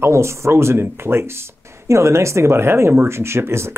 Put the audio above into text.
almost frozen in place. You know, the nice thing about having a merchant ship is the